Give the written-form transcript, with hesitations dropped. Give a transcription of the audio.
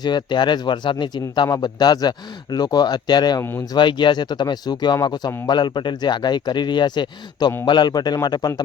છે ત્યારે જ વરસાદની ચિંતામાં બધા જ લોકો અત્યારે મૂંઝવાઈ ગયા છે. તો તમે શું કહેવા માગો છો? અંબાલાલ પટેલ જે આગાહી કરી રહ્યા છે, તો અંબાલાલ પટેલ માટે પણ.